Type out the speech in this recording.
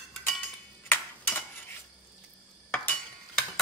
(no speech)